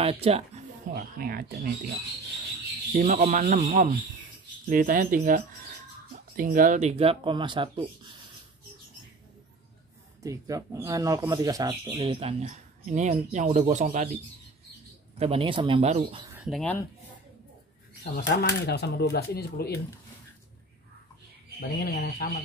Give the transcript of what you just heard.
Ngaca. Wah, ini ngaca nih 5,6 ohm. Lilitannya tinggal 3,1. 0,31 lilitannya. Ini yang udah gosong tadi. Kita bandingin sama yang baru dengan sama-sama nih, sama-sama 12 ini 10 in. Bandingin dengan yang sama.